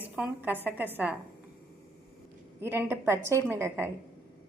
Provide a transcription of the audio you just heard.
Spoon கசகசா, 2 பச்சை மிளகாய்.